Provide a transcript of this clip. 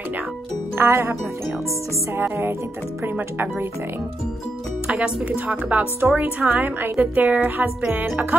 Right now. I have nothing else to say. I think that's pretty much everything. I guess we could talk about story time. That there has been a couple.